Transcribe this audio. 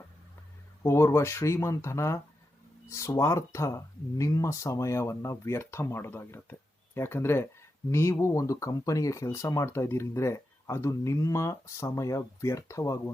ಓರ್ವ ಶ್ರೀಮಂತನ ಸ್ವಾರ್ಥ ನಿಮ್ಮ ಸಮಯವನ್ನು ವ್ಯರ್ಥ ಮಾಡೋದಾಗಿರುತ್ತೆ. ಯಾಕಂದರೆ ನೀವು ಒಂದು ಕಂಪನಿಗೆ ಕೆಲಸ ಮಾಡ್ತಾ ಇದ್ದೀರಿ ಅಂದರೆ ಅದು ನಿಮ್ಮ ಸಮಯ ವ್ಯರ್ಥವಾಗುವ.